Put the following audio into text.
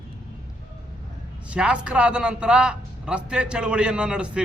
ಶಾಸಕರಾದ ನಂತರ ರಸ್ತೆ ಚಳವಳಿಯನ್ನು ನಡೆಸ್ತೀವಿ.